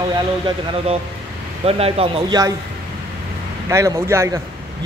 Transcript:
Alo cho Trần Anh ô tô. Bên đây còn mẫu dây. Đây là mẫu dây nè.